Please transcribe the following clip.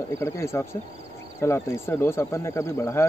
एकड़ के हिसाब से चलाते हैं। इससे डोज अपन ने कभी बढ़ाया।